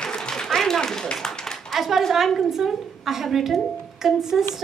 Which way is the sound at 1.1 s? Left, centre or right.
Centre.